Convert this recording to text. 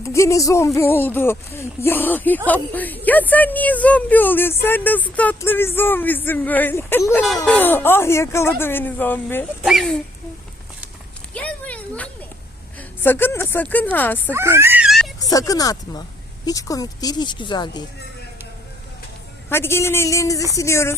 Bu gene zombi oldu. Ya sen niye zombi oluyorsun? Sen nasıl tatlı bir zombisin böyle. Ah, yakaladı beni zombi. Gel buraya zombi. Sakın sakın ha sakın. Sakın atma. Hiç komik değil, hiç güzel değil. Hadi gelin, ellerinizi siliyoruz.